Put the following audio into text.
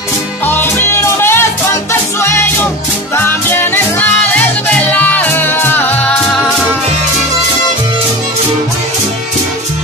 A mí no me espanta el sueño, también está desvelada.